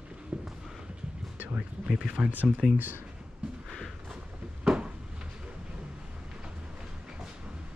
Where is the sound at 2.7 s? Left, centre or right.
Right.